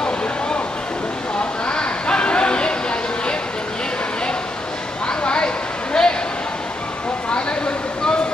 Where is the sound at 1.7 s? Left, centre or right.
Left.